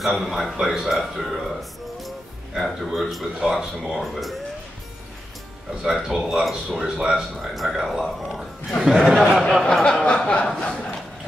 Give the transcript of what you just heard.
Come to my place afterwards, we'll talk some more, but as I told a lot of stories last night, I got a lot more.